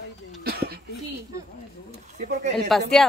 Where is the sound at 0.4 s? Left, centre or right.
Right.